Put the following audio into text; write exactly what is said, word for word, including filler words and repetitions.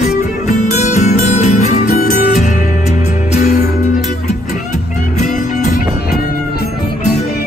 (no speech)